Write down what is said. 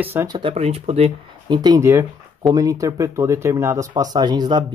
Interessante até para a gente poder entender como ele interpretou determinadas passagens da Bíblia.